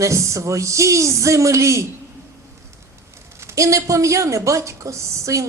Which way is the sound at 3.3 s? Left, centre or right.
Right.